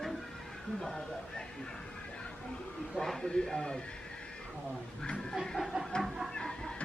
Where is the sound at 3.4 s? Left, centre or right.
Left.